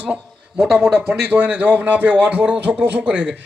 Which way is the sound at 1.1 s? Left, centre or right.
Right.